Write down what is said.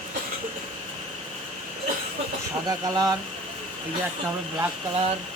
সাদা কালার, এই যে একটা হবে ব্ল্যাক কালার।